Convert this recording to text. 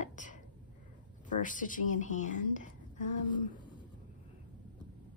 For stitching in hand.